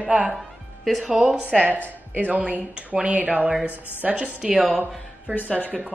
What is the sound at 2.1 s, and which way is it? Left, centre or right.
Speech, right.